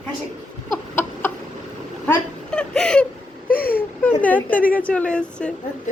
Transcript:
ধ্যাত তারিখা চলে এসছে।